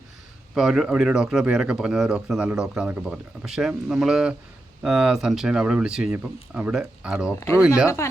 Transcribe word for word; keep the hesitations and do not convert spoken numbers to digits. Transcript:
അപ്പോൾ അവർ അവിടെ ഒരു ഡോക്ടറുടെ പേരൊക്കെ പറഞ്ഞു, ആ ഡോക്ടർ നല്ല ഡോക്ടറാന്നൊക്കെ പറഞ്ഞു. പക്ഷേ നമ്മൾ സൺഷൈൻ അവിടെ വിളിച്ചു കഴിഞ്ഞപ്പം അവിടെ ആ ഡോക്ടറും ഇല്ല.